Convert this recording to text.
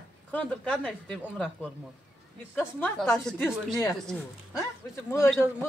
خانٛدر کرنَے چھُ تٔمۍ عمرہ کوٚرمُت۔ یہِ قٕسمت، تَس چھِ تِژھ نیک کوٗر۔ وٕچھ، مٲج ٲس۔